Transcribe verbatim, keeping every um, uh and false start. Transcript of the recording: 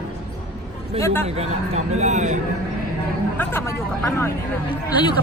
ไม่รู้เหมือนกันอะจำไม่ได้ ตั้งแต่มาอยู่กับป้าหน่อยเนี่ยแหละ แล้วอยู่กับ